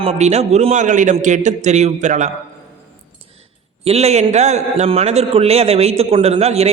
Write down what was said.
அப்படின்னா குருமார்களிடம் கேட்டு தெரிவு பெறலாம். இல்லை என்றால் நம் மனதிற்குள்ளே அதை வைத்து கொண்டிருந்தால்.